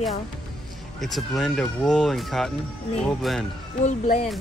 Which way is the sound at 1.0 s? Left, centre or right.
Centre.